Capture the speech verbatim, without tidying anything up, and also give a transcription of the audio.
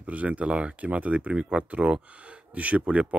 Presenta la chiamata dei primi quattro discepoli apostoli.